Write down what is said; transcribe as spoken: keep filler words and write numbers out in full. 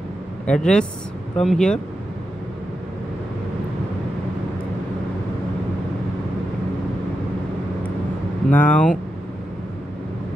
address from here. Now.